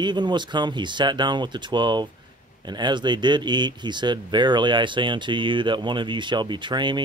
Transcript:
Even was come, he sat down with the 12, and as they did eat, he said, Verily I say unto you, that one of you shall betray me.